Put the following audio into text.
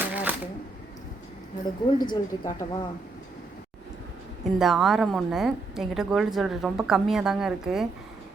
தான் இருக்குது. என்னோடய கோல்டு ஜுவல்லரி காட்டவா? இந்த ஆரம் ஒன்று. என்கிட்ட கோல்டு ஜுவல்லரி ரொம்ப கம்மியாக தாங்க இருக்குது.